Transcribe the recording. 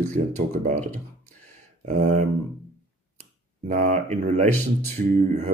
And talk about it. Now, in relation to her